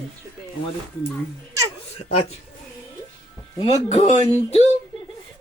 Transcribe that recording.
আমাদের তুলবি। আচ্ছা, আমার ঘন্টু।